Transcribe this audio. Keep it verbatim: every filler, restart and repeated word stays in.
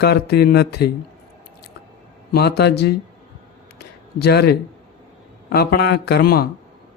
કરતી નથી. માતાજી જ્યારે આપણા ઘરમાં.